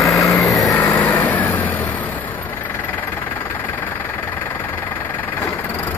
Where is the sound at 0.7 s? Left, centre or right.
Left.